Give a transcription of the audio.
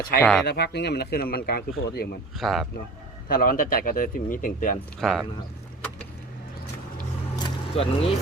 ใช้ไปสักพักนึงมันจะขึ้นน้ำมันกลางคือปกติของมัน ครับ เนาะถ้าร้อนจะจัดก็จะมีเสียงเตือน ครับ นะครับ ส่วนตรงนี้